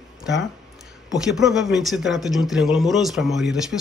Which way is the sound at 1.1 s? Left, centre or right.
Centre.